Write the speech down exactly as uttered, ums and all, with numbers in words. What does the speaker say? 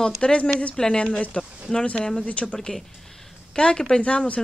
Tres meses planeando esto. No les habíamos dicho porque cada que pensábamos en